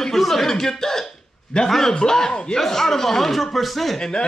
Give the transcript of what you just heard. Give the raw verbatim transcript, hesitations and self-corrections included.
You lucky to get that. That's out of black. Yeah. That's out of a hundred percent. And